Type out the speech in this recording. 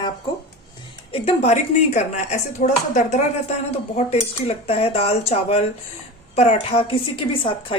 आपको एकदम बारीक नहीं करना है, ऐसे थोड़ा सा दरदरा रहता है ना तो बहुत टेस्टी लगता है। दाल चावल पराठा किसी के भी साथ खाइए।